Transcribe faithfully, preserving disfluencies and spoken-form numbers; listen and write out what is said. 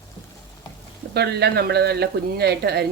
ഇപ്പോൾ എല്ലാം നമ്മൾ നല്ല കുഞ്ഞായിട്ട് അരിഞ്ഞ്.